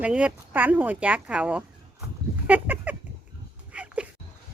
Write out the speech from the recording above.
ละงึดฟันหูจักเขา